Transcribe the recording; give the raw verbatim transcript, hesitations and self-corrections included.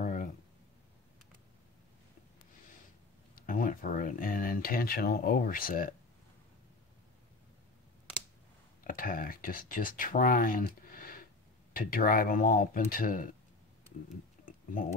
A, I went for an, an intentional overset attack, just just trying to drive them all up into what